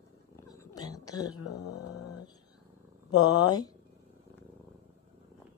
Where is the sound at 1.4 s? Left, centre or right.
Left.